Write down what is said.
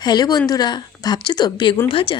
Hello বন্ধুরা, ভাবছো তো বেগুন ভাজা?